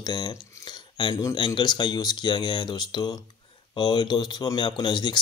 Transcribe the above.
होते हैं एंड उन एंगल्स का यूज़ किया गया है दोस्तों। और दोस्तों मैं आपको नज़दीक।